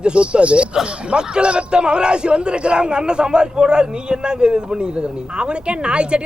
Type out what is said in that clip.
சொத்து அது. மக்களை வெத்த மகராசி வந்திருக்கிறாங்க, அண்ணன் சம்பாதிச்சு போடுறாரு, நீ என்னங்க இது பண்ணிட்டு இருக்கிற நீ? அவனுக்கே நாய் சட்டி.